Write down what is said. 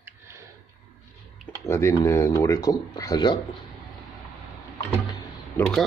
غادي نوريكم حاجة دركا.